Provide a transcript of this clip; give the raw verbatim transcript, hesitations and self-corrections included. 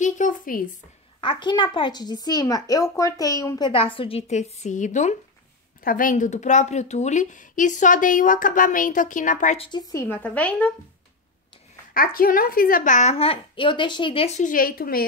Que que eu fiz? Aqui na parte de cima, eu cortei um pedaço de tecido, tá vendo? Do próprio tule, e só dei o acabamento aqui na parte de cima, tá vendo? Aqui eu não fiz a barra, eu deixei desse jeito mesmo.